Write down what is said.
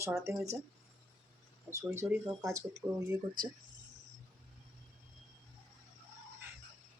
সরাতে হয়েছে, সরিয়ে সরিয়ে সব কাজ করতে ইয়ে করছে।